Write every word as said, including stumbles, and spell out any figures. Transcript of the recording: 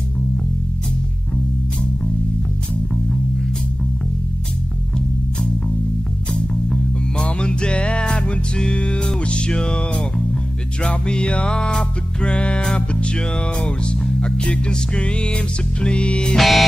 Mom and Dad went to a show. They dropped me off at Grandpa Joe's. I kicked and screamed, said please.